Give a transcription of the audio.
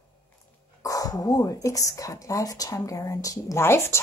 Cool. X-Cut Lifetime Guarantee. Lifetime?